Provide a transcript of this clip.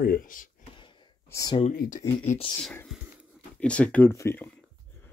So it's a good feeling.